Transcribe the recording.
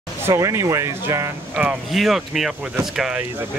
So anyways, John, he hooked me up with this guy. He's a